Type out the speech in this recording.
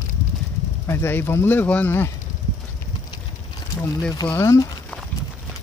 Mas aí vamos levando, né? Vamos levando.